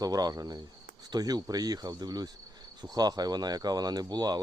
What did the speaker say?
Вражений. Стою, приїхав, дивлюсь, суха, хай вона, яка вона не була.